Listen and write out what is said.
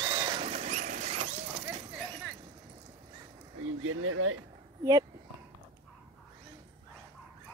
Are you getting it right? Yep.